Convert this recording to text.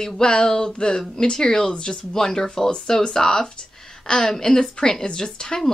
Well. The material is just wonderful, so soft. And this print is just timeless.